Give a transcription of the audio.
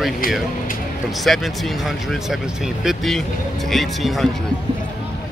Right here, from 1700, 1750 to 1800.